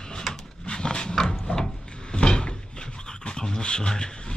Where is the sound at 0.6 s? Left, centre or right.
Left.